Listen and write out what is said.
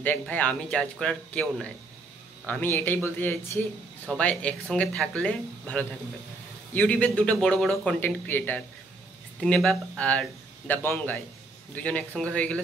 দেখ ভাই, আমি জাজ করার কেউ নাই, আমি এটাই বলতে চাইছি সবাই একসঙ্গে থাকলে ভালো থাকবে। ইউটিউবের দুটো বড় বড় কন্টেন্ট ক্রিয়েটার সিনেবাব are the বঙ্গাই, দুজন একসঙ্গে হয়ে গেলে।